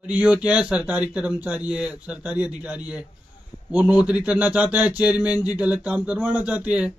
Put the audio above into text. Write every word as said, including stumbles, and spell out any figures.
और ये क्या है, सरकारी कर्मचारी है, सरकारी अधिकारी है, वो नौकरी करना चाहता है, चेयरमैन जी गलत काम करवाना चाहते हैं।